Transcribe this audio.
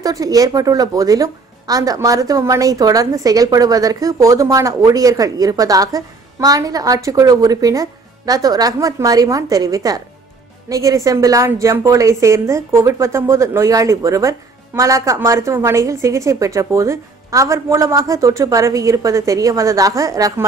தொற்று ஏற்பட்டுள்ள போதிலும் அந்த மருத்துவமனை தொடர்ந்து செயல்படுவதற்கு போதுமான ஊழியர்கள் இருப்பதாக மாநில ஆட்சிக்குழு உறுப்பினர் டத்தோ ரஹ்மத் மரிமான் தெரிவித்தார். நெகிரி செம்பிலான் ஜம்போலை சேர்ந்த கோவிட்-19 நோயாளி ஒருவர் மலாக்கா மருத்துவமனையில் சிகிச்சை பெற்ற போது அவர் மூலமாக தொற்று பரவி இருப்பது தெரிய வந்ததாக ரஹ்மத்.